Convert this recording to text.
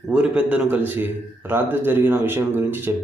ఊరి పెద్దను కలిసి రాత్రి జరిగిన విషయం గురించి చెప్పాడు.